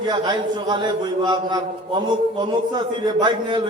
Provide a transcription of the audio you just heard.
কাইল সকালে কইবা আপনার অমুক অমুক চাচিরে বাইক নিয়ে।